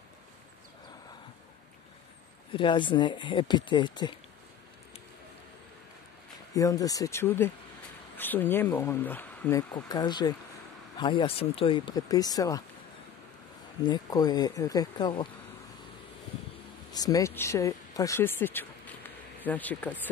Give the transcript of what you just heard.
Razne epitete. I onda se čude što njemu onda neko kaže, a ja sam to i prepisala, neko je rekao smeće fašističko. Znači, kad se